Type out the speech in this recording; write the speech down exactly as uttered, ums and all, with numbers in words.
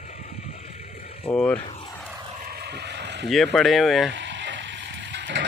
और ये पड़े हुए हैं।